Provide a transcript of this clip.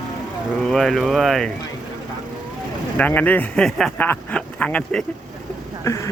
รวยรวย ดังกันดิ ดังกันดิ